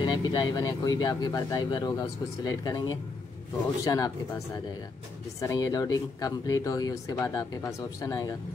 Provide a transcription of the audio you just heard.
Snappy driver या कोई भी आपके पास ड्राइवर होगा उसको सिलेक्ट करेंगे तो ऑप्शन आपके पास आ जाएगा। जिस तरह ये लोडिंग कंप्लीट होगी उसके बाद आपके पास ऑप्शन आएगा।